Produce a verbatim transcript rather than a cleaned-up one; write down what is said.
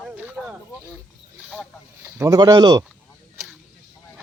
তোমাদের কটা হলো?